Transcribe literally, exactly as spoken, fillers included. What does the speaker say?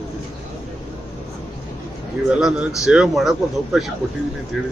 ನೀವೆಲ್ಲ ನನಗೆ ಸೇವೆ ಮಾಡಕ್ಕೆ ಒಂದು ಅವಕಾಶ ಕೊಟ್ಟಿದ್ದೀನಿ ಅಂತ ಹೇಳಿ.